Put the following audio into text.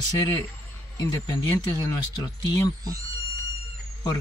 Ser independientes de nuestro tiempo.